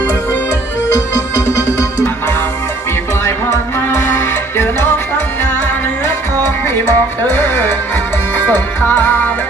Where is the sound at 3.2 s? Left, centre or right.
Left.